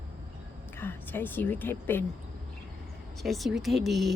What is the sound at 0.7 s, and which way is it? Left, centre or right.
A woman's voice, centre.